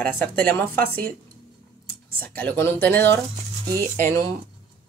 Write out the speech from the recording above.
Para hacértela más fácil, sácalo con un tenedor y en un